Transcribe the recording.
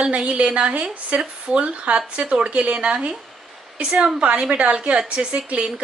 नहीं लेना है, सिर्फ फूल हाथ से तोड़ के लेना है। इसे हम पानी में डाल के अच्छे से क्लीन।